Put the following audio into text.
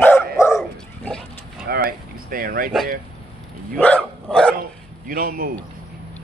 All right, you stand right there. And you don't move.